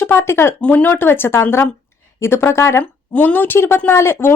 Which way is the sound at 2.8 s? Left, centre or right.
Left.